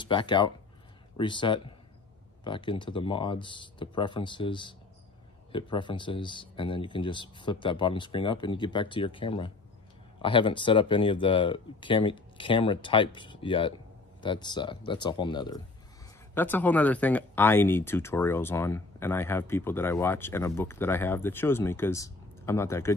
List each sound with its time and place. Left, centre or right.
0.0 s speech: centre